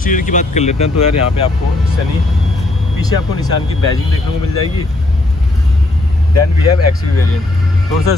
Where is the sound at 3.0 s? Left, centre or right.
Centre.